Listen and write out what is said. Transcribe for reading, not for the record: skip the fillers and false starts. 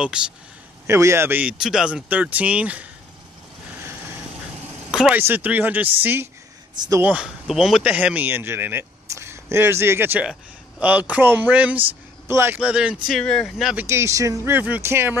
Folks, here we have a 2013 Chrysler 300C. It's the one with the Hemi engine in it. You got your chrome rims, black leather interior, navigation, rear view camera.